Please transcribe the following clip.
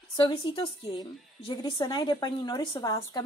Souvisí to s tím, že když se najde paní Norrisová s